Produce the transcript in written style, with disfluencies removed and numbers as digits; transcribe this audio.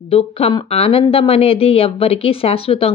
దుఃఖం, ఆనందం అనేది ఎవ్వరికీ శాశ్వతం.